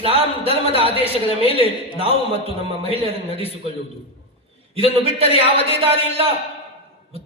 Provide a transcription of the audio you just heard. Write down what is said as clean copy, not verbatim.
ಇಸ್ಲಾಂ ಧರ್ಮದ ಆದೇಶಗಳ ಮೇಲೆ ನಾವು ಮತ್ತು ನಮ್ಮ ಮಹಿಳೆಯರನ್ನು ನಡೆಸಿಕೊಳ್ಳುವುದು. ಇದನ್ನು ಬಿಟ್ಟರೆ ಯಾವುದೇ ದಾರಿ ಇಲ್ಲ.